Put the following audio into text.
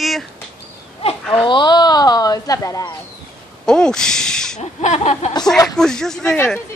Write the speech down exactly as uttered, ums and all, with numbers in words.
Oh, slap that ass. Oh, shh. Zach was just there.